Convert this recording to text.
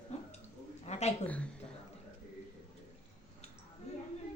একাই করবি।